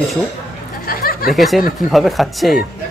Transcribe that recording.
কিছু। দেখেছেন কিভাবে খাচ্ছে?